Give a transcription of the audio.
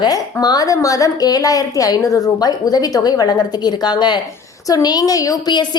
மாதம் மாதம் 7500 ரூபாய் உதவித்தொகை வழங்குறதுக்கு இருக்காங்க. ஸோ நீங்கள் யூபிஎஸ்சி.